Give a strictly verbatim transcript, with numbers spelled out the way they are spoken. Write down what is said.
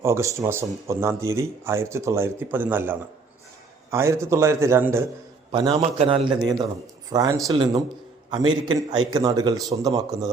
August മാസം ഒന്നാം തീയതി ആയിരത്തി തൊള്ളായിരത്തി പതിനാലിലാണ്. ആയിരത്തി തൊള്ളായിരത്തി രണ്ട് പനാമ കനാലിന്റെ നിയന്ത്രണം ഫ്രാൻസിൽ നിന്നും അമേരിക്കൻ ഐക്യനാടുകൾ സ്വന്തമാക്കുന്നത്.